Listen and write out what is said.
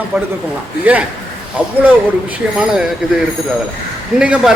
படுக்க சொன்னான். ஏன் அவ்வளோ ஒரு விஷயமான இது இருக்குது அதில். இன்றைக்கும்.